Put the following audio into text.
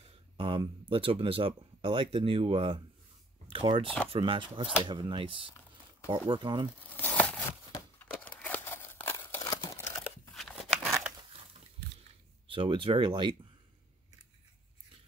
Let's open this up. I like the new cards from Matchbox. They have a nice artwork on them. So it's very light.